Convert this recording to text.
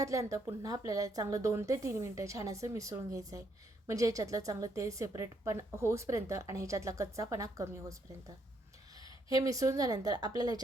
घातल्यानंतर पुन्हा आपल्याला चांगलं 2 ते 3 मिनटं छान असं मिसळून घ्यायचं आहे. म्हणजे याच्यातलं चांगलं तेल सेपरेट पण होऊसपर्यंत आणि ह्याच्यातला कच्चापणा कमी होऊसपर्यंत. हे मिसळून झाल्यानंतर आपल्याला.